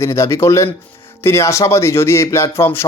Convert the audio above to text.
তিনি দাবি করলেন, তিনি আশাবাদী যদি এই প্ল্যাটফর্ম।